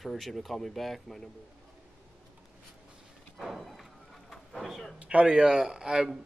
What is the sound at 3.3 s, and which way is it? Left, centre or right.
Thump, centre.